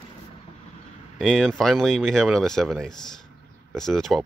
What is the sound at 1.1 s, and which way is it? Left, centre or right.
Speech, centre.